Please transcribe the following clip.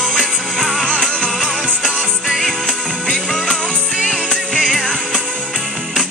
It's a part of the Lone Star State. People don't seem to care.